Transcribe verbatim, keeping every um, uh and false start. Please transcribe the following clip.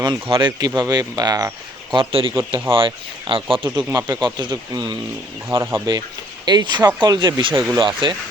যেমন ঘরের কীভাবে ঘর তৈরি করতে হয়, কতটুক মাপে কতটুক ঘর হবে, এই সকল যে বিষয়গুলো আছে।